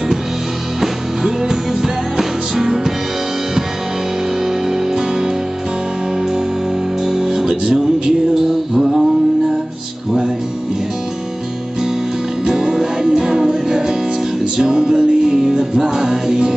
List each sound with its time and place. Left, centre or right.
0.7 s music: centre
7.1 s music: centre
12.4 s music: centre